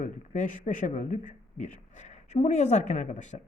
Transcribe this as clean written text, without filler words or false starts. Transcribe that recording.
Böldük 5, 5'e böldük 1. Şimdi bunu yazarken arkadaşlar.